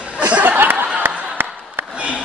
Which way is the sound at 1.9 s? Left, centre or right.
Centre.